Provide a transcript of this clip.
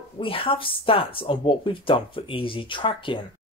We have stats on what we've done for easy tracking.